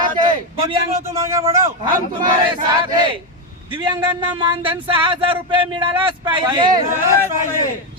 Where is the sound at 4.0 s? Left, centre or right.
Centre.